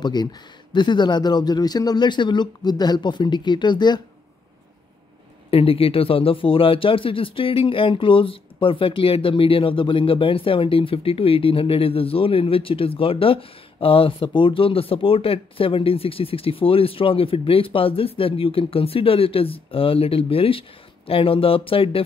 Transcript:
Again, this is another observation. Now let's have a look with the help of indicators there. Indicators on the 4-hour charts, it is trading and closed perfectly at the median of the Bollinger Band. 1750 to 1800 is the zone in which it has got the support zone. The support at 1760-64 is strong. If it breaks past this, then you can consider it as a little bearish. And on the upside,